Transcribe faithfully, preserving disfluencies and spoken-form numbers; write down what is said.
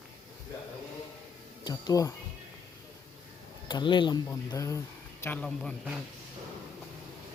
Cho tua cả lên làm bòn thơ cha làm bòn thơ.